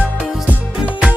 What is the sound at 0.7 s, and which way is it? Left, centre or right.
Music, centre.